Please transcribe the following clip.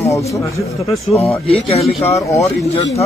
Also. एक एहलकार और injured था।